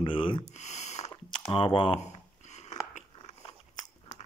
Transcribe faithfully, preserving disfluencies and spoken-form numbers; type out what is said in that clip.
Aber.